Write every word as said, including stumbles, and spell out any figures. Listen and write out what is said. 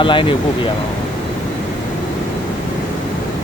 လိုင်းတွေကိုပို့ပေးရပါအောင်။